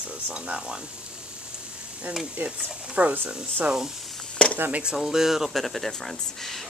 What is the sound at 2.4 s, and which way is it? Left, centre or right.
Speech, right.